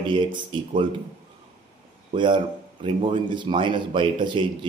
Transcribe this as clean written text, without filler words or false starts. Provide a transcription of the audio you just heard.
Dx equal to, we are removing this minus by interchanging.